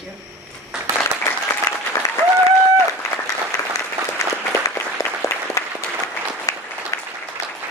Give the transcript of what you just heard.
You.